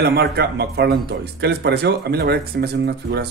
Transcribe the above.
De la marca McFarlane Toys. ¿Qué les pareció? A mí la verdad es que se me hacen unas figuras